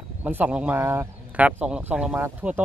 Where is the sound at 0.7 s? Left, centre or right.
Right.